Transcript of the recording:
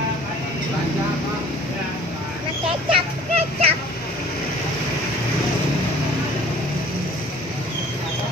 Kecap, kecap.